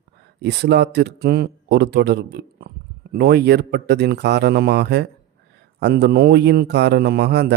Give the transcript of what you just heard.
இஸ்லாத்திற்கும் ஒரு தொடர்பு. நோய் ஏற்பட்டதின் காரணமாக, அந்த நோயின் காரணமாக அந்த